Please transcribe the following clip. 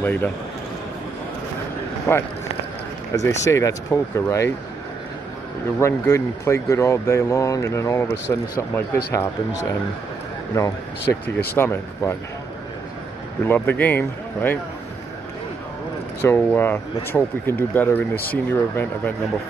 Later. But as they say, that's poker, right? You run good and play good all day long, and then all of a sudden something like this happens, and, you know, sick to your stomach. But we love the game, right? So let's hope we can do better in the senior event, event number